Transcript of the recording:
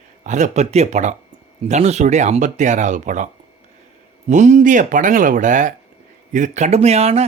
அதை பற்றிய படம். தனுஷுடைய 56வது படம். முந்தைய படங்களை விட இது கடுமையான.